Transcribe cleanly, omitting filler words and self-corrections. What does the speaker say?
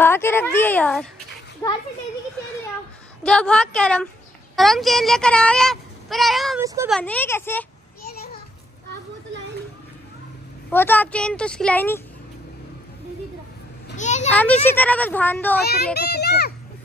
आके रख दिया यार। घर से डेजी की चेन ले आओ। जब भाग के अरम चेन लेकर आ गया, पर आया हम इसको बांधेंगे कैसे? ये देखो आप, वो तो लाए नहीं। वो तो आप चेन तो उसकी लाई नहीं। हम इसी तरह बस बांध दो और फिर लेकर चलते हैं।